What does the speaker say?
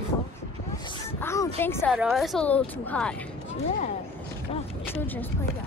I don't think so though. It's a little too hot. Yeah. Children's playground.